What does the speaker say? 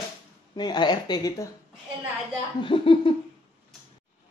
Nih ART kita. Enak aja.